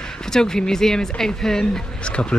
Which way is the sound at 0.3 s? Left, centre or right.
Left.